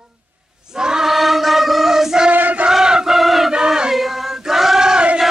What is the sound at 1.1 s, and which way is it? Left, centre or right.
Chant, centre.